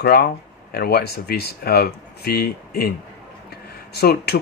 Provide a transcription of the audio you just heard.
Ground and what is V in. So to